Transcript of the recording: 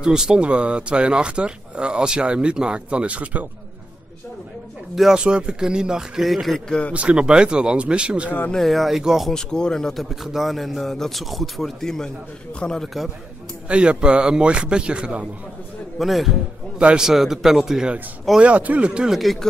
Toen stonden we 2-1 achter. Als jij hem niet maakt, dan is het gespeeld. Ja, zo heb ik er niet naar gekeken. Misschien maar beter, want anders mis je misschien. Ja, nee, ja, ik wil gewoon scoren en dat heb ik gedaan. En dat is goed voor het team en we gaan naar de Kuip. En je hebt een mooi gebedje gedaan nog. Wanneer? Tijdens de penaltyreeks. Oh ja, tuurlijk, tuurlijk. Ik